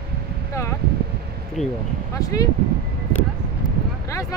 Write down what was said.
Так. Криво. Пошли? Раз, два.